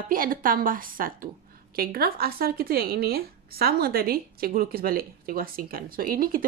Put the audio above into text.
Tapi ada tambah 1. Okey, graf asal kita yang ini ya. Sama tadi, cikgu lukis balik. Cikgu asingkan. So, ini kita